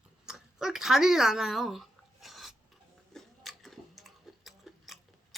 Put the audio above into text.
그렇게 다르진 않아요.